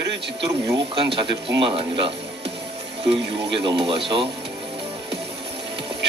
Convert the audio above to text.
죄를 짓도록 유혹한 자들뿐만 아니라 그 유혹에 넘어가서.